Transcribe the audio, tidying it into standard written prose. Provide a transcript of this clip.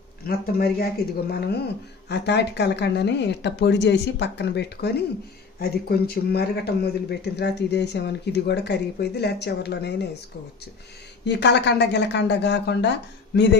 మొత్తం మరిగాక ఇదిగో మనము ఆ తాటి కలకండని ఇట్ట పొడి చేసి పక్కన పెట్టుకొని అది కొంచెం మరగటం మొదలు పెట్టిన తర్వాత ఇది వేసామనుకో ఇది కూడా కరిగిపోయింది. లేక చివరిలోనైనా వేసుకోవచ్చు. ఈ కలకండ గిలకండ కాకుండా మీ దగ్గర.